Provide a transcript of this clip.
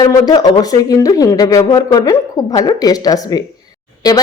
এর মধ্যে অবশ্যই কিন্তু হিংটা ব্যবহার করবেন, খুব ভালো টেস্ট আসবে। এবার।